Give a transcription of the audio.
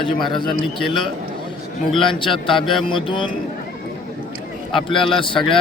महाराजांनी केलं. मुघलांच्या ताब्यामधून आपल्याला सगळ्या.